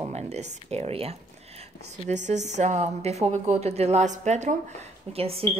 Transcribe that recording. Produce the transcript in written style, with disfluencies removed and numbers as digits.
In this area. So this is, before we go to the last bedroom, we can see.